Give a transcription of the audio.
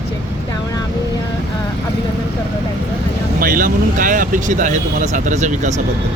त्यामुळे आम्ही अभिनंदन करतो त्यांचं आणि महिला म्हणून काय अपेक्षित आहे तुम्हाला साताऱ्याच्या विकासाबद्दल?